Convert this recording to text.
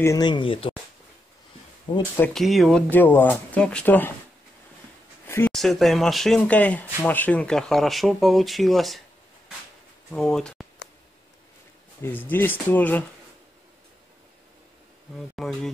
Вины нету. Вот такие вот дела. Так что фиг с этой машинкой. Машинка хорошо получилась. Вот. И здесь тоже. Вот мы видим.